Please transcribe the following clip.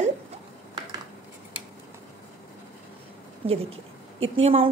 ये देखिए इतनी अमाउंट।